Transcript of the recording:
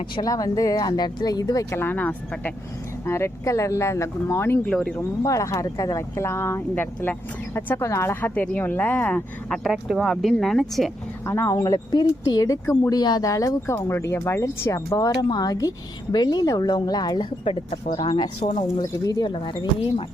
ஆக்சுவலாக வந்து அந்த இடத்துல இது வைக்கலான்னு ஆசைப்பட்டேன். ரெட் கலரில் அந்த மார்னிங் க்ளோரி ரொம்ப அழகாக இருக்குது, அதை வைக்கலாம் இந்த இடத்துல வச்சா கொஞ்சம் அழகாக தெரியும்ல, அட்ராக்டிவாக அப்படின்னு நினச்சேன். ஆனால் அவங்கள பிரித்து எடுக்க முடியாத அளவுக்கு அவங்களுடைய வளர்ச்சி அபாரமாகி வெளியில் உள்ளவங்கள அழகுபடுத்த போகிறாங்க. ஸோ நான் உங்களுக்கு வீடியோவில் வரவே மாட்டேன்.